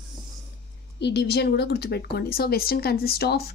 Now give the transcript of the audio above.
ఈ డివిజన్ కూడా గుర్తుపెట్టుకోండి. So western consist of